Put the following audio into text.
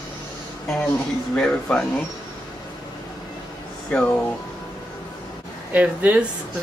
And he's very funny. So if this